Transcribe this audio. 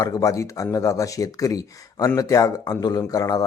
बाधित अन्नदाता शेतकरी अन्नत्याग आंदोलन करणार.